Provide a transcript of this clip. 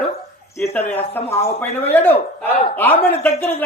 ఇతని హస్తం ఆమె పైన వేయడు. ఆమెను దగ్గరకు.